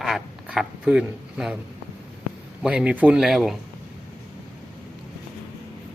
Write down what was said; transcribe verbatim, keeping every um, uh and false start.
อาดขัดพื้นนะครับ ไม่ให้มีฝุ่นเลยครับผม